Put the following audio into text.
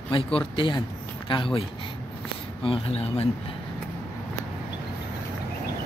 May korte yan. Kahoy. Mga halaman.